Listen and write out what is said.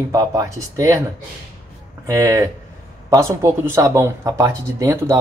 Limpar a parte externa, passa um pouco do sabão a parte de dentro da